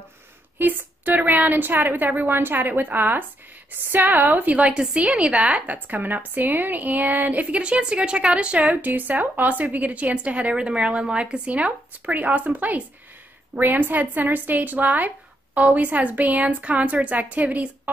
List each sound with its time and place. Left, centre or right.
0.6 s a woman's voice: right